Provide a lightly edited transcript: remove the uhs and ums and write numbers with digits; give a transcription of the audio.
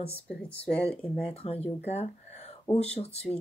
Spirituel et maître en yoga. Aujourd'hui,